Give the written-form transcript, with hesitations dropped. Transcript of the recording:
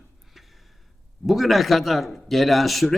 Bugüne kadar gelen süreç.